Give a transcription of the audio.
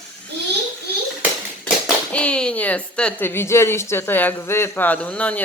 I niestety widzieliście to, jak wypadł. No.